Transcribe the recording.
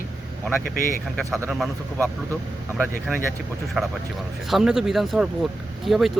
ওনাকে পেয়ে এখানকার সাধারণ মানুষও খুব আপ্লুত। আমরা যেখানে যাচ্ছি প্রচুর সাড়া পাচ্ছি মানুষের। সামনে তো বিধানসভার ভোট, কীভাবে?